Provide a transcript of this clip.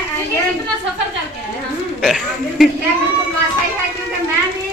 ये इतना सफर करके आए। ये बिल्कुल बात सही है, क्योंकि मैं भी।